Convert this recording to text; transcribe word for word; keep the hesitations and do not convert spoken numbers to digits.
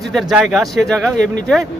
মসজিদের জায়গা, সে জায়গা এমনিতে।